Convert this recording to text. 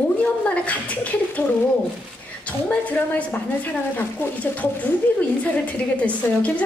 5년 만에 같은 캐릭터로 정말 드라마에서 많은 사랑을 받고 이제 더 무비로 인사를 드리게 됐어요.